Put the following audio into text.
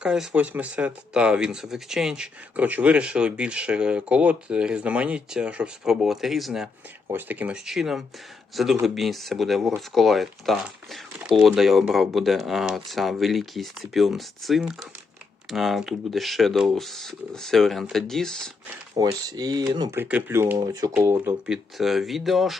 КС 8 сет та Winds of Exchange. Коротше, вирішили більше колод, різноманіття, щоб спробувати різне. Ось таким ось чином. За друге місце буде Worlds Collide та колода я обрав буде ця Великий Сципіон Сцинк. Тут буде Shadows Severin та Dis. Ось, і, ну, прикріплю цю колоду під відео.